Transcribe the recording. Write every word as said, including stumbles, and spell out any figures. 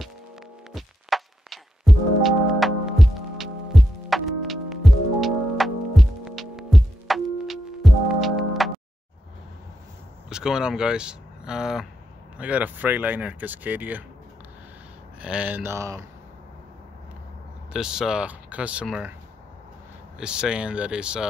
What's going on, guys? Uh, I got a Freightliner Cascadia, and uh, this uh, customer is saying that it's uh,